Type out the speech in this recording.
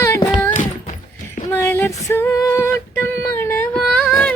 நான் மலர் சூட்டும் மணவாள.